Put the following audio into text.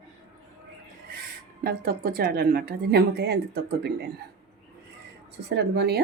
నాకు తక్కువ చాలన్నమాట. అది నిమ్మకాయ, అందుకు తక్కువ పిండాను. చూసారు అది బాగున్నాయో.